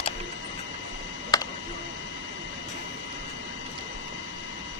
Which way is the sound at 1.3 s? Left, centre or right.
Centre.